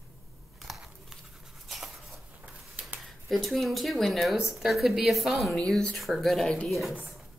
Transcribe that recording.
Between two windows, there could be a phone used for good ideas.